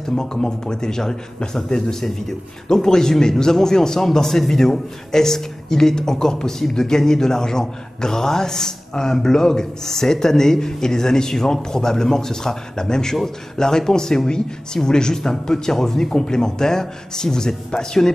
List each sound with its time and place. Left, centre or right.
0.1 s a man's voice: centre